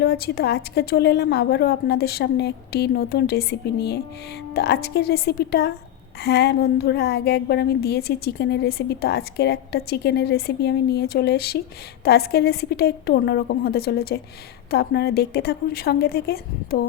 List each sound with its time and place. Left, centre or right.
0.0 s a woman's voice: left